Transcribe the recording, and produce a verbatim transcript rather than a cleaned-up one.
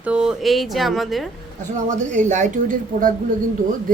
তো এই যে আমাদের আসলে আমাদের এই লাইট ওয়েটের প্রোডাক্টগুলো কিন্তু।